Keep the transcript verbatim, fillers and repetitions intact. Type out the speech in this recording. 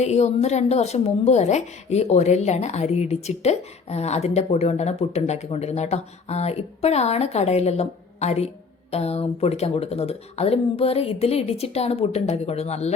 ഈ ഒന്ന് രണ്ട് വർഷം മുമ്പ് വരെ ഈ ഉരലിലാണ് അരി ഇടിച്ചിട്ട് അതിന്റെ പൊടി കൊണ്ടാണ് പുട്ടുണ്ടാക്കിക്കൊണ്ടിരുന്നത് കേട്ടോ. ഇപ്പോഴാണ് കടയിലെല്ലാം അരി പൊടിക്കാൻ കൊടുക്കുന്നത്. അതിന് മുമ്പ് വരെ ഇതിൽ ഇടിച്ചിട്ടാണ് പുട്ടുണ്ടാക്കിക്കൊണ്ടിരുന്നത്. നല്ല.